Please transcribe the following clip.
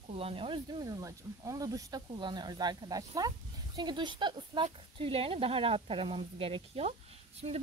Kullanıyoruz değil mi Lunacığım? Onu da duşta kullanıyoruz arkadaşlar. Çünkü duşta ıslak tüylerini daha rahat taramamız gerekiyor. Şimdi.